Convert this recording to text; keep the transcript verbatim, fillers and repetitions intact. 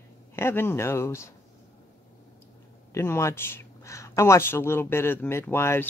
Heaven knows. Didn't watch. I watched a little bit of The Midwives.